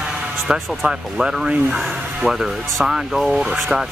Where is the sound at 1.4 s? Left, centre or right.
Right.